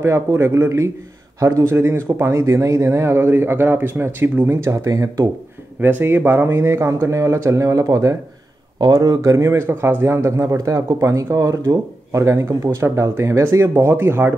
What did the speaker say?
पे आपको रेगुलरली हर दूसरे दिन इसको पानी देना ही देना है अगर आप इसमें अच्छी ब्लूमिंग चाहते हैं तो। वैसे ये 12 महीने काम करने वाला, चलने वाला पौधा है और गर्मियों में इसका खास ध्यान रखना पड़ता है आपको पानी का और जो ऑर्गेनिक कंपोस्ट आप डालते हैं। वैसे ये बहुत ही हार्ड।